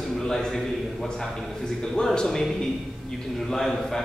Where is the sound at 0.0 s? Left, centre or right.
Centre.